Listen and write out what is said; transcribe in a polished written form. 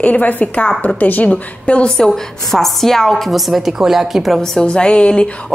Ele vai ficar protegido pelo seu facial, que você vai ter que olhar aqui pra você usar ele,